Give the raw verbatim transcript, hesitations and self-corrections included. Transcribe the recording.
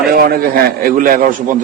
অনেক, হ্যাঁ, এগুলো এগারোশো পঞ্চাশ।